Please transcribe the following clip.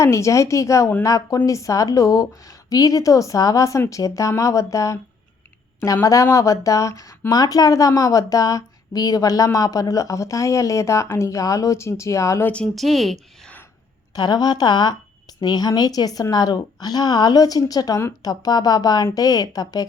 నిజాయితీగా ఉన్న కొన్నిసార్లు వీరితో సావాసం చేద్దామా వద్దా, నమ్మదామా వద్దా, మాట్లాడదామా వద్దా, వీరి వల్ల మా పనులు అవుతాయా లేదా అని ఆలోచించి ఆలోచించి తర్వాత స్నేహమే చేస్తున్నారు. అలా ఆలోచించటం తప్పా బాబా అంటే తప్పే.